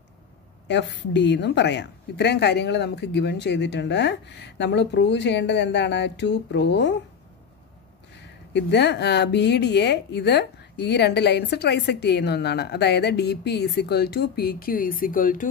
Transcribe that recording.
FD എന്നും പറയാം. ഇത്രയും കാര്യങ്ങൾ നമുക്ക് ഗിവൺ ചെയ്തിട്ടുണ്ട്. നമ്മൾ പ്രൂവ് ചെയ്യേണ്ടത് എന്താണ്? ടു പ്രൂവ് ഇത് BDയെ ഇത് ഈ രണ്ട് ലൈൻസ് ട്രൈസെക്ട് ചെയ്യുന്ന ഒന്നാണ്. അതായത് DP is equal to PQ is equal to.